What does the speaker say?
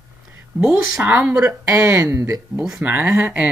Both عمرو and، both معاها.